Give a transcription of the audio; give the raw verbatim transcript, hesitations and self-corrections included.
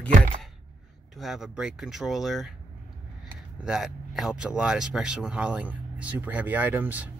Forget to have a brake controller. That helps a lot, especially when hauling super heavy items.